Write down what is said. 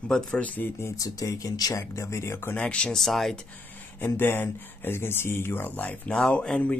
But firstly it needs to take and check the video connection side, and then as you can see you are live now, and we